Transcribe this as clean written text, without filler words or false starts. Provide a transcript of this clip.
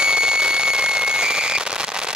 (no speech)